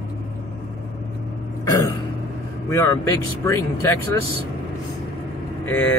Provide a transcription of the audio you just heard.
We are in Big Spring, Texas, and